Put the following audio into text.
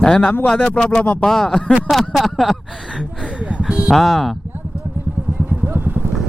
ನಮಗೂ ಅದೇ ಪ್ರಾಬ್ಲಮ್ ಅಪ್ಪ. ಹಾಂ.